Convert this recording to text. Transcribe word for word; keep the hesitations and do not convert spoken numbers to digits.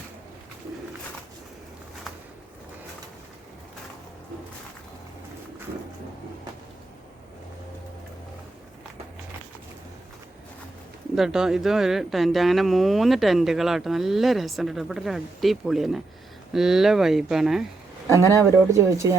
ഇതട്ടോ, ഇതും ഒരു ടെൻറ്റ്. അങ്ങനെ മൂന്ന് ടെൻറ്റുകളാട്ടോ. നല്ല രസമുണ്ട് കേട്ടോ. ഇവിടെ ഒരു അടിപൊളി തന്നെ, നല്ല വൈബാണ്. അങ്ങനെ അവരോട് ചോദിച്ചു.